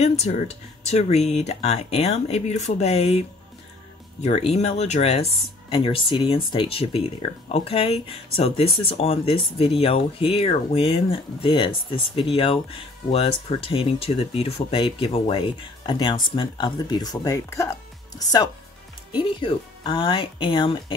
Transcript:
Entered to read, I am a beautiful babe, your email address, and your city and state should be there. Okay, so this is on this video here when this video was pertaining to the Beautiful Babe giveaway announcement of the Beautiful Babe Cup. So anywho, I am